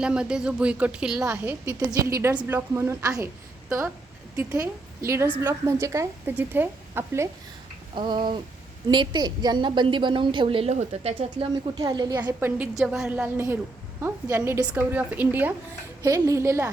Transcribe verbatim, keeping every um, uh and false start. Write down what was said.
जिल्ह्यामध्ये जो भुईकोट किल्ला आहे, तिथे जे लीडर्स ब्लॉक म्हणून आहे, तर तिथे लीडर्स ब्लॉक म्हणजे काय, तर जिथे आपले नेते ज्यांना बंदी बनवून ठेवलेलं होतं. त्याच्यातलं मी कुठे आलेली आहे? पंडित जवाहरलाल नेहरू, हं, ज्यांनी डिस्कवरी ऑफ इंडिया हे लिहिलेलं आहे.